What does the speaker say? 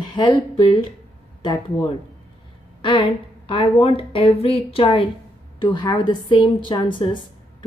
Help build that world. And I want every child to have the same chances.